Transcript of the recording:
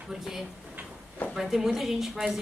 Porque vai ter muita gente que vai